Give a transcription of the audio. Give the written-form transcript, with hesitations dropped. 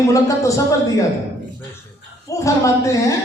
मुलक्कब तो सफ़र दिया था। वो फरमाते हैं।